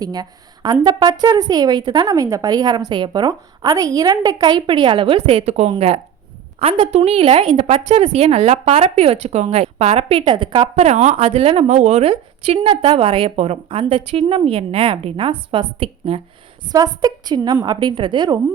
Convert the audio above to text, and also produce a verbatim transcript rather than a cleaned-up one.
அந்த பச்சரிசியை வைத்து தான் நம்ம இந்த பரிகாரம் செய்ய போகிறோம். அதை இரண்டு கைப்பிடி அளவு சேர்த்துக்கோங்க. அந்த துணியில் இந்த பச்சரிசியை நல்லா பரப்பி வச்சுக்கோங்க. பரப்பிட்டதுக்கப்புறம் அதில் நம்ம ஒரு சின்னத்தை வரைய போகிறோம். அந்த சின்னம் என்ன அப்படின்னா ஸ்வஸ்திக்ங்க. ஸ்வஸ்திக் சின்னம் அப்படின்றது ரொம்ப